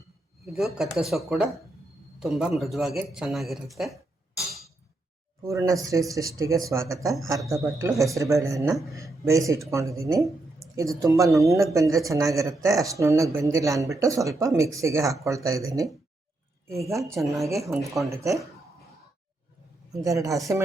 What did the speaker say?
ಇದು ಕತ್ತರಿಸೋಕೆ ಕೂಡ ತುಂಬ ಮೃದುವಾಗಿ ಚೆನ್ನಾಗಿರುತ್ತೆ. ಪೂರ್ಣಶ್ರೀ ಸೃಷ್ಟಿಗೆ ಸ್ವಾಗತ. ಅರ್ಧ ಬಟ್ಲು ಹೆಸರುಬೇಳೆಯನ್ನು ಬೇಯಿಸಿಟ್ಕೊಂಡಿದ್ದೀನಿ. ಇದು ತುಂಬ ನುಣ್ಣಗೆ ಬೆಂದರೆ ಚೆನ್ನಾಗಿರುತ್ತೆ. ಅಷ್ಟು ನುಣ್ಣಗೆ ಬೆಂದಿಲ್ಲ ಅಂದ್ಬಿಟ್ಟು ಸ್ವಲ್ಪ ಮಿಕ್ಸಿಗೆ ಹಾಕ್ಕೊಳ್ತಾ ಇದ್ದೀನಿ. ಈಗ ಚೆನ್ನಾಗಿ ಹೊಂದ್ಕೊಂಡಿದೆ. ಒಂದೆರಡು ಹಸಿಮೆಣಸು.